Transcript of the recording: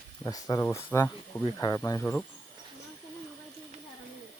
রাস্তার অবস্থা খুবই খারাপ নাই সড়ক।